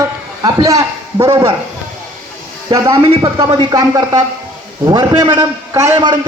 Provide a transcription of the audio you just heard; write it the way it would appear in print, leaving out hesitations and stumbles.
आपल्या बरोबर त्या दामिनी पथकामध्ये काम करतात. वरपे मॅडम, काळे मॅडम.